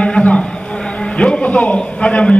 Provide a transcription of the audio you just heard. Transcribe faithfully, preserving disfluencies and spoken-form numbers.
皆さん、ようこそスタジアムに。